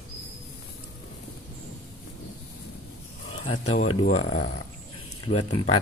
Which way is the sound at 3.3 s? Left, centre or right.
Left.